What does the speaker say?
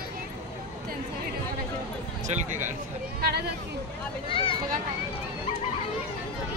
त्यांचा व्हिडिओ काढायचा. चल की गाडी. काढायचा की बघा काय.